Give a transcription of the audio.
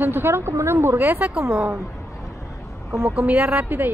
Se antojaron como una hamburguesa, como comida rápida.